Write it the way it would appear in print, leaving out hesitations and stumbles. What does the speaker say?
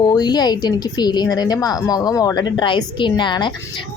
Oily ആയിട്ട് എനിക്ക് feel ചെയ്യുന്നുണ്ട്. എന്റെ മുഖം ഓൾറെഡി ഡ്രൈ സ്കിന്നാണ്.